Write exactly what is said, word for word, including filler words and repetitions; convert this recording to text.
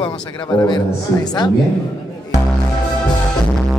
Vamos a grabar, a ver, ahí está. Bien.